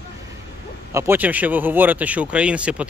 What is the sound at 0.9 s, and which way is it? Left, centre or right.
Speech, centre.